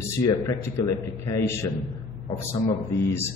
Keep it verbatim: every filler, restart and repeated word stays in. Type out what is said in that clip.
Pursue a practical application of some of these.